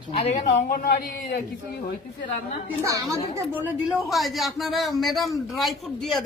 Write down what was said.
আর এখানে অঙ্গনওয়াড়ি কিছু কি হইতেছে রান্না? কিন্তু আমাদেরকে বলে দিলেও হয় যে আপনারা madam dry fruit দিয়ে।